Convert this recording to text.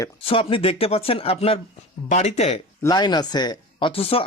So আপনি দেখতে পাচ্ছেন আপনার বাড়িতে লাইন আছে, অথচ।